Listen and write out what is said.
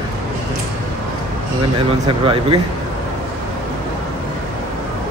Melbourne centre आइपुगेँ।